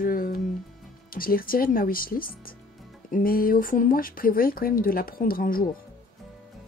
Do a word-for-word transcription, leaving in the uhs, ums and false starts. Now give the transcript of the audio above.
Je, je l'ai retirée de ma wishlist, mais au fond de moi, je prévoyais quand même de la prendre un jour.